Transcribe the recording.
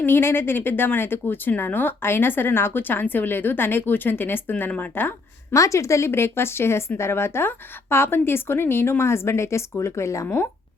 నేనైనా తినిపిద్దామని అయితే కూర్చున్నాను. అయినా సరే నాకు ఛాన్స్ ఇవ్వలేదు, తనే కూర్చొని తినేస్తుందనమాట. మా చిరుతల్లి బ్రేక్ఫాస్ట్ చేసేసిన తర్వాత పాపని తీసుకొని నేను మా హస్బెండ్ అయితే స్కూల్కి వెళ్ళాము.